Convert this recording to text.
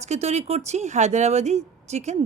আজকে তৈরি করছি হায়দ্রাবাদি চিকেন।